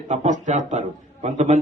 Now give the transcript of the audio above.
తపస్సు చేస్తారు. కొంతమంది.